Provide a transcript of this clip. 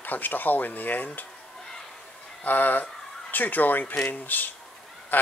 Punched a hole in the end, two drawing pins.